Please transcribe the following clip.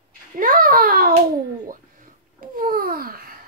No!